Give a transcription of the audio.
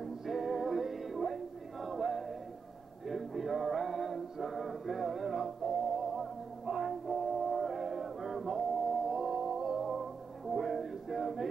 Silly wasting away. Give me your answer, fill in a form, mine forevermore. Will you still